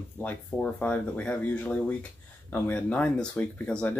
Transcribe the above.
Like 4 or 5 that we have usually a week. We had 9 this week because I